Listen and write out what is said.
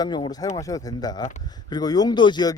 용으로 사용하셔도 된다. 그리고 용도 지역.